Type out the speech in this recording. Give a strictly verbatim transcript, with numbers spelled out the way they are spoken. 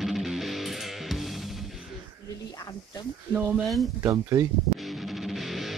This is Lily and Dumpy. Norman. Dumpy.